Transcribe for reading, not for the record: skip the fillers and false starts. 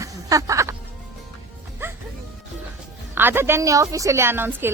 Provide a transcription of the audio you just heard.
आता त्यांनी officially announce केलं.